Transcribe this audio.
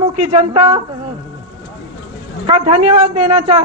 की जनता का धन्यवाद देना चाहता।